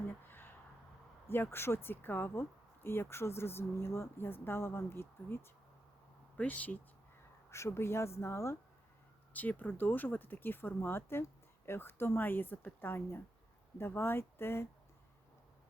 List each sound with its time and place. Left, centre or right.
0.3 s a sound: left
1.3 s speech: left
6.3 s speech: left
7.5 s speech: left
9.3 s speech: left